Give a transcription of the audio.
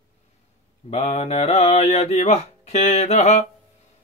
वानराय दिवः खेदः।